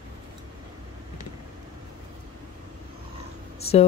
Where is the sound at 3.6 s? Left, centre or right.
Left.